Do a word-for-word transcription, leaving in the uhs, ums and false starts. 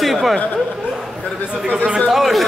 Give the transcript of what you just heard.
Sim, pai. Quero ver se eu Tem que aproveitar hoje.